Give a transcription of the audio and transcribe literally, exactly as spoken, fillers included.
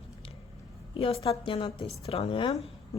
I ostatnia na tej stronie.